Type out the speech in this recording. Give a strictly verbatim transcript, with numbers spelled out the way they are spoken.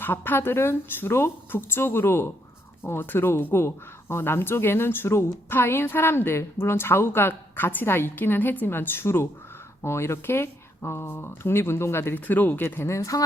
좌파들은 주로 북쪽으로 어, 들어오고 어, 남쪽에는 주로 우파인 사람들, 물론 좌우가 같이 다 있기는 했지만 주로 어, 이렇게 어, 독립운동가들이 들어오게 되는 상황.